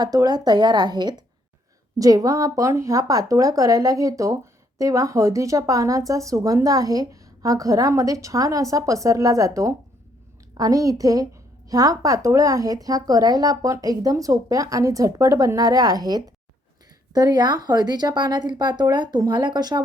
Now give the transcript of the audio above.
पातोळ्या तयार आहेत. जेव्हा आपण ह्या पातोळ्या करायला घेतो तेव्हा हळदीच्या पानाचा सुगंध आहे हा घरामध्ये छान असा पसरला जातो. आणि इथे ह्या पातोळ्या आहेत ह्या करायला पण एकदम सोप्या आणि झटपट बनणाऱ्या आहेत. तर या हळदीच्या पानातील पातोळ्या तुम्हाला कशा